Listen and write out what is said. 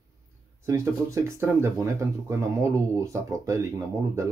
Sunt niște produse extrem de bune pentru că nămolul sapropelic, nămolul de